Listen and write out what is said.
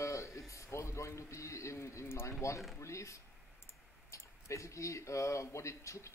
It's all going to be in 9.1 release. Basically, what it took